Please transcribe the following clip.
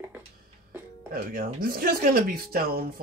There we go. This is just gonna be stone.